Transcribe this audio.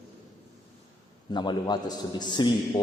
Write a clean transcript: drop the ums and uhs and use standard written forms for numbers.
Намалювати собі свій.